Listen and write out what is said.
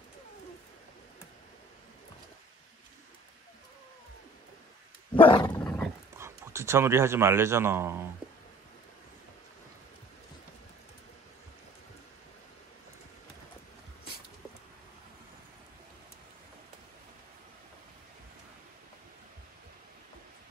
기차놀이 하지 말래잖아.